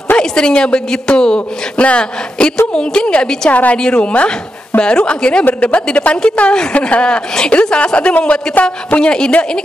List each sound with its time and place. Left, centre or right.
0.2 s speech: centre